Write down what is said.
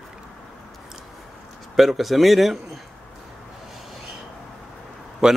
Espero que se mire. Bueno.